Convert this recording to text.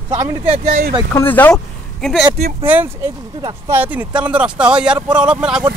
চ' আমি এতিয়া এই বাইকখন যাওঁ, কিন্তু এটি ফ্ৰেণ্ডছ, এই যিটো ৰাস্তা, এটি নিত্যানন্দ ৰাস্তা হয়, ইয়াৰ পৰা অলপমান আগত।